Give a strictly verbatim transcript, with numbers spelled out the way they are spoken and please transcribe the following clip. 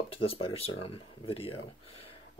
Up to the spider serum video.